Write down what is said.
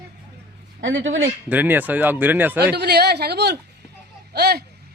এনে টুবুলি। ধরে নিয়ে আসো, ধরে নিয়ে আসো। টুবুলি, ওই সাকিবুল, ওই।